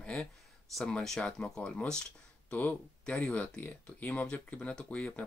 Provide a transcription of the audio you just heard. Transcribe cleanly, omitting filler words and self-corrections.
है सब मनुष्य आत्मा को ऑलमोस्ट, तो तैयारी हो जाती है। तो एम ऑब्जेक्ट के बिना तो कोई अपने।